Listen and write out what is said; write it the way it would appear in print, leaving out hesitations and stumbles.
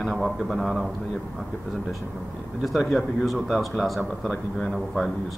ना वो आपके बना रहा हूँ, तो ये आपकी प्रेजेंटेशन की होती है। तो जिस तरह की आपकी यूज़ होता है, उसके लिहाज से आप उस तरह की जो है ना वो फाइल यूज़।